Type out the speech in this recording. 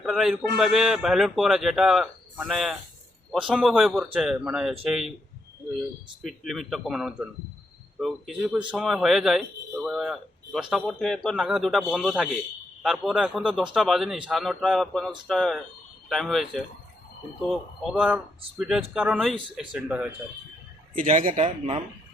তারা এরকমভাবে ভায়োলেট করে যেটা মানে অসম্ভব হয়ে পড়ছে, মানে সেই স্পিড লিমিটটা কমানোর জন্য। তো কিছু কিছু সময় হয়ে যায়, তো 10টা পর থেকে তো নাকা দুটা বন্ধ থাকে। তারপরে এখন তো 10টা বাজেনি, 9:30 9:45 টাইম হয়েছে, কিন্তু ওভার স্পিডের কারণেই অ্যাক্সিডেন্ট হয়েছে। এই জায়গাটার নাম?